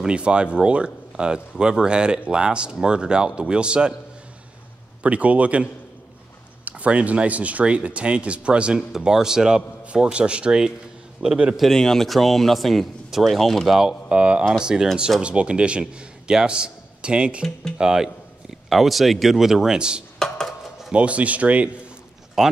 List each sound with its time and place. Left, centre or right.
0.0 s speech: right
5.0 s speech: right
8.7 s a man's voice: centre
11.5 s speech: centre
13.7 s a man's voice: centre
20.2 s a sound: centre
20.9 s speech: right
22.4 s a man's voice: centre